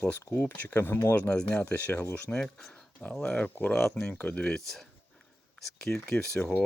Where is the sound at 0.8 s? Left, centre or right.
Left.